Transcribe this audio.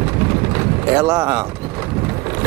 Ela